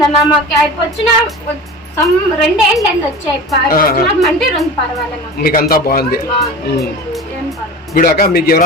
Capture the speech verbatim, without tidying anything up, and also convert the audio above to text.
మాకు అయిపోవచ్చిన సమ్ రెండేళ్ళు వచ్చాయి వచ్చిన అంటే రెండు పర్వాలేదు మాకు. మీకు అంతా బాగుంది. బాగుంది. ఉమ్. ఏం పర్వాలేదు. ఇప్పుడు అక్క, మీకు ఎవరైనా.